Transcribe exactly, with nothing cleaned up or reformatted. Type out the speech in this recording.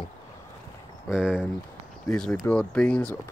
Um, these are my broad beans.